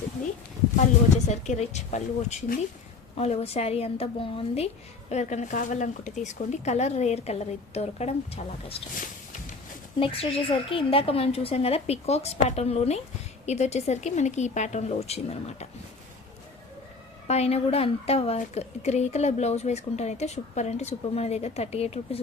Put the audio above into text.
ఉంది. పళ్ళు వచ్చేసరికి రిచ్ పళ్ళు వచ్చింది. ఆల్ ఓవర్ శారీ అంతా బాగుంది. ఎవరికైనా కావాలనుకుంటే తీసుకోండి. Colour rare colour, ఇది దొరకడం చాలా కష్టం. నెక్స్ట్ వచ్చేసరికి ఇందాక మనం చూసాం కదా పికాక్స్ ప్యాటర్న్లోనే, ఇది వచ్చేసరికి మనకి ఈ ప్యాటర్న్లో వచ్చిందనమాట. పైన కూడా అంతా work. Grey colour blouse వేసుకుంటానైతే super అంటే సూపర్. మన దగ్గర 38 రూపీస్.